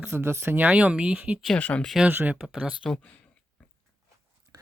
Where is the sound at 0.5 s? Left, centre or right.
Right.